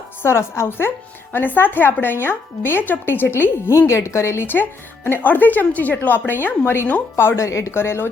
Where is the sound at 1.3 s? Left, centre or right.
Left.